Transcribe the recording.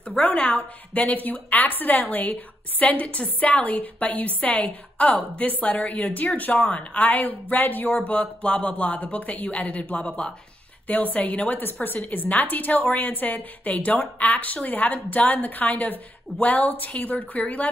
Thrown out than if you accidentally send it to Sally, but you say, oh, this letter, you know, dear John, I read your book, blah, blah, blah, the book that you edited, blah, blah, blah. They'll say, you know what, this person is not detail oriented. They haven't done the kind of well-tailored query letter.